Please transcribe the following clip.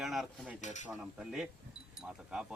కళ్యాణార్థమే చేస్తున్నాం తల్లి, మాత కాపా.